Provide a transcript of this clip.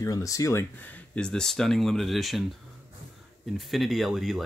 Here on the ceiling is this stunning limited edition infinity LED light.